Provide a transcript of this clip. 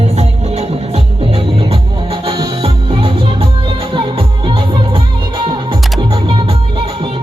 सखी. आताच्या पोरांवर भरोसाच नाही र, खोटं बोलत.